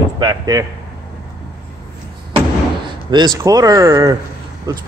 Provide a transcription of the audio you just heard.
Back there. This quarter looks